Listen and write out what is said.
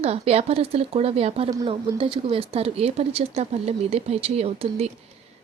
వ్యాపారస్తులకు కూడా వ్యాపారంలో ముందంజకు వేస్తారు. ఏ పని చేసినా పనిలో మీదే పైచేయి అవుతుంది.